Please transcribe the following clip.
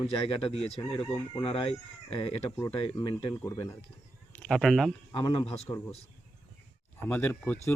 জায়গাটা দিয়েছেন, এরকম ওনারাই এটা পুরোটাই মেনটেন করবেন আর কি। আপনার নাম? আমার নাম ভাস্কর ঘোষ। আমাদের প্রচুর।